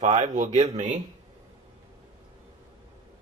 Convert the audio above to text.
5 will give me